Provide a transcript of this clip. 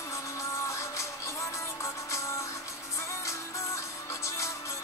言えないこと全部打ち明け。